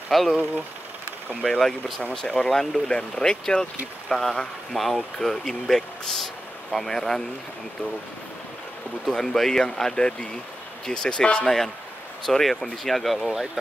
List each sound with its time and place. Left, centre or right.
0.1 s speech: centre
1.6 s speech: centre
2.2 s speech: left
2.5 s speech: centre
2.9 s speech: left
4.1 s speech: centre
9.0 s speech: centre
12.3 s speech: centre
13.2 s speech: centre